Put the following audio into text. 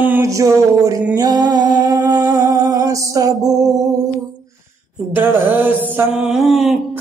कमजोरियां सब दृढ़।